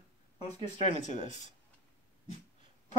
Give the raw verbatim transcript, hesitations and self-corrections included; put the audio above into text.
Let's get straight into this.